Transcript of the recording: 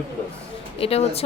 এটা হচ্ছে।